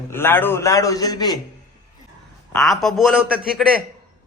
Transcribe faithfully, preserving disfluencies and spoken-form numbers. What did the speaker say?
लाडू लाडू जिलबी आपा बोलवतात तिकडे.